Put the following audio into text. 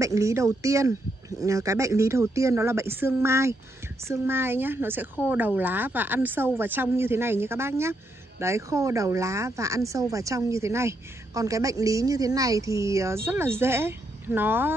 Bệnh lý đầu tiên, cái bệnh lý đầu tiên đó là bệnh sương mai. Sương mai nhá, nó sẽ khô đầu lá và ăn sâu vào trong như thế này như các bác nhá. Đấy, khô đầu lá và ăn sâu vào trong như thế này. Còn cái bệnh lý như thế này thì rất là dễ. Nó